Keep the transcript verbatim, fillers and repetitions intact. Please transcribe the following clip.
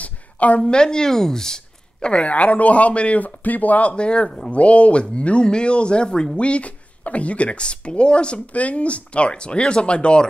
Our menus. I mean, I don't know how many people out there roll with new meals every week. I mean, you can explore some things. All right, so here's what my daughter